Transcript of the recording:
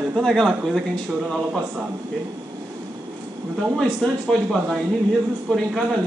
Toda aquela coisa que a gente chorou na aula passada, ok? Então, uma estante pode guardar N livros, porém cada